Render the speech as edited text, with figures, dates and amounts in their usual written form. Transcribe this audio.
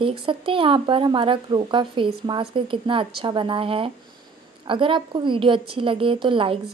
देख सकते हैं यहाँ पर हमारा क्रो का फेस मास्क कितना अच्छा बना है। अगर आपको वीडियो अच्छी लगे तो लाइक।